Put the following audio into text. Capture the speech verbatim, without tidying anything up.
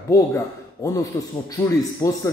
Boga, ono što smo čuli iz poslanice.